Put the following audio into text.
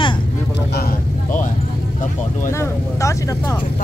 À, to à, tao bỏ đuôi. To chỉ được bỏ.